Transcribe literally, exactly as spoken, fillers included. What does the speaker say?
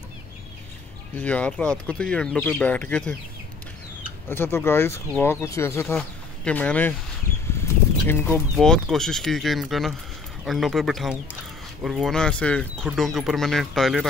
यार रात को तो ये अंडों पे बैठ गए थे। अच्छा तो गाइस हुआ कुछ ऐसे था कि मैंने इनको बहुत कोशिश की कि इनको ना अंडों पे बिठाऊं, और वो ना ऐसे खुड्डों के ऊपर मैंने टाइलें।